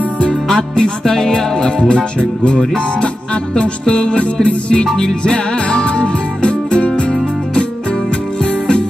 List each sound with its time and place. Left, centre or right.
0.3 s music: centre
2.0 s music: left
4.9 s music: centre